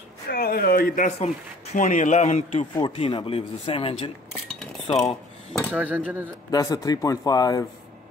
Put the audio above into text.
That's from 2011 to 14, I believe, is the same engine. So, What size engine is it? That's a 3.5.